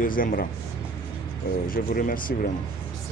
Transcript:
Deuxième rang. Je vous remercie vraiment.